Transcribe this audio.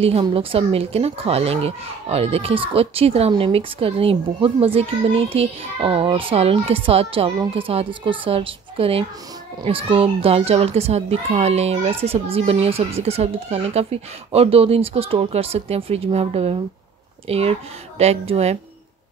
हम लोग सब मिल के ना खा लेंगे। और देखिए इसको अच्छी तरह हमने मिक्स कर देनी, बहुत मज़े की बनी थी। और सालन के साथ, चावलों के साथ इसको सर्व करें, इसको दाल चावल के साथ भी खा लें, वैसे सब्ज़ी बनी हो सब्ज़ी के साथ भी खा लें काफ़ी। और 2 दिन इसको स्टोर कर सकते हैं फ्रिज में आप, एयर टैग जो है।